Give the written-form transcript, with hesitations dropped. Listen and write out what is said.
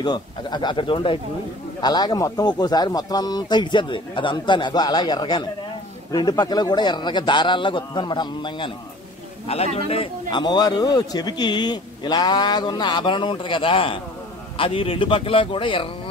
ఇగో అక్కడ చూడండి, అలాగే మొత్తం ఒక్కోసారి మొత్తం అంతా ఇడిచేది అదంతా. అగో అలా ఎర్రగానే రెండు పక్కల కూడా ఎర్రగా దారాల్లాగా వస్తుంది అనమాట అందంగానే. అలా చూడండి, అమ్మవారు చెవికి ఇలాగున్న ఆభరణం ఉంటది కదా, అది రెండు పక్కల కూడా ఎర్ర.